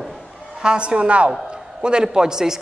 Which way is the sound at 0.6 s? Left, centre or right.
Right.